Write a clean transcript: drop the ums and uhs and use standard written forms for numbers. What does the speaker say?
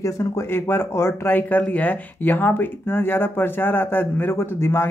को एक बार और ट्राई कर लिया है। यहाँ पे इतना ज़्यादा प्रचार आता है, मेरे को तो दिमाग।